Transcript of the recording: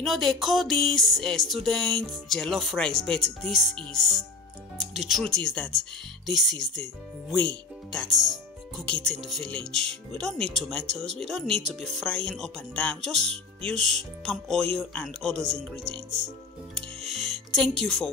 You know, they call this student jollof rice, but this is the truth is that this is the way that we cook it in the village. We don't need tomatoes, we don't need to be frying up and down. Just use palm oil and all those ingredients. Thank you for